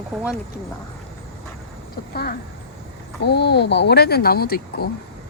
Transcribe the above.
공원 느낌 나. 좋다. 오, 막 오래된 나무도 있고.